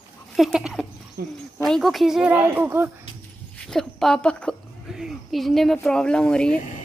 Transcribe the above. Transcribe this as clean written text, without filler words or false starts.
वहीं को खींचे रहा है कोको, तो पापा को खींचने में प्रॉब्लम हो रही है।